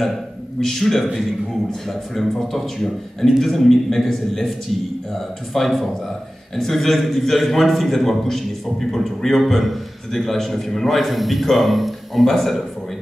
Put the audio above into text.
That we should have basic rules like freedom for torture, and it doesn't make us a lefty to fight for that. And so if there is one thing that we're pushing is for people to reopen the Declaration of Human Rights and become ambassador for it.